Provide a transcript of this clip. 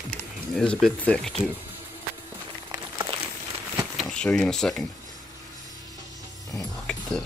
It is a bit thick too. I'll show you in a second. Oh, look at this.